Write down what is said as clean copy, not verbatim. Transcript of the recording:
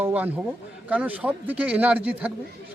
হব, কারণ সব দিকে এনার্জি থাকবে।